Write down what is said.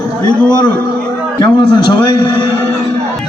ঈদ মুবারক। কেমন আছেন সবাই?